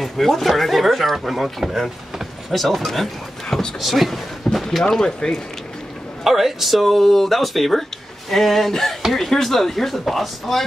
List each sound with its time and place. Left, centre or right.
0.0 s speech: centre
4.8 s speech: centre
6.2 s speech: centre